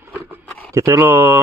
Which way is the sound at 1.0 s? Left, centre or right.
Right.